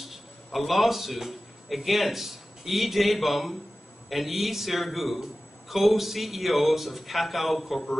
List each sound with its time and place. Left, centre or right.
0.0 s a man's voice: centre